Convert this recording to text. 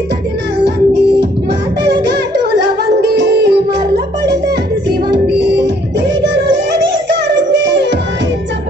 నల్లంగి, మాటల ఘాటు లవంగి, మరల పడితే అది శివంగి, తీగలు లేని సారంగి.